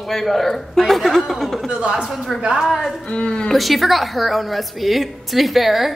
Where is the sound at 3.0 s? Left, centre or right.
Left.